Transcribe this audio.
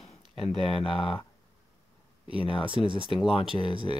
And then, you know, as soon as this thing launches,